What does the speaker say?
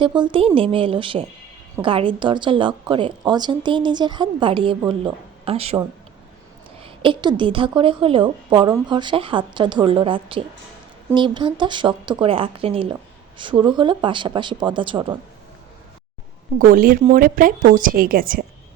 বলতেই নেমে এলো সে। গাড়ির দরজা লক করে অজান্তেই নিজের হাত বাড়িয়ে বলল, আসুন। একটু দ্বিধা করে হলেও পরম ভরসায় হাতটা ধরল রাত্রি। নিভ্রান্তা শক্ত করে আঁকড়ে নিল। শুরু হলো পাশাপাশি পদাচরণ। গলির মোড়ে প্রায় পৌঁছেই গেছে।